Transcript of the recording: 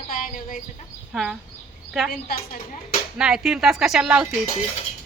जायचं का? हा का? 3 तासाच्या. नाही, 3 तास कशाला लावते ती?